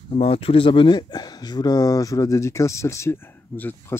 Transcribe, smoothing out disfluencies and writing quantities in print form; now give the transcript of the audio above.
Ben, à tous les abonnés, je vous la dédicace celle-ci. Vous êtes presque.